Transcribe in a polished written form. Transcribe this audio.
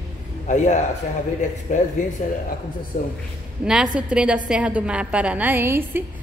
Aí a Serra Verde Express vence a concessão. Nasce o trem da Serra do Mar Paranaense.